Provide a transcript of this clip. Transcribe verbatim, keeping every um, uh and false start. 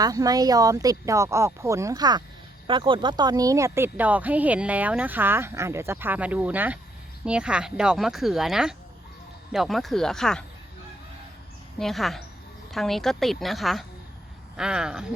ไม่ยอมติดดอกออกผลค่ะ ปรากฏว่าตอนนี้เนี่ยติดดอกให้เห็นแล้วนะคะอ่ะเดี๋ยวจะพามาดูนะ นี่ค่ะ ดอกมะเขือนะ ดอกมะเขือค่ะ เนี่ยค่ะ ทางนี้ก็ติดนะคะ อ่า